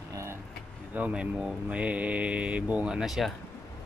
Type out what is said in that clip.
Ayan. Ito may bunga na siya.